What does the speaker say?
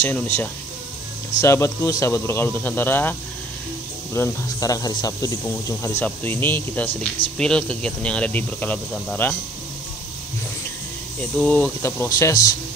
Indonesia. Sahabatku, sahabat Berkah Laut Nusantara, kebetulan sekarang hari Sabtu, di penghujung hari Sabtu ini kita sedikit spill kegiatan yang ada di Berkah Laut Nusantara, yaitu kita proses.